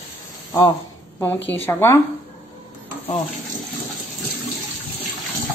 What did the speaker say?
Ó, vamos aqui enxaguar. Ó.